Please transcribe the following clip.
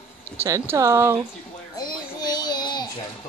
Gentle. Gentle.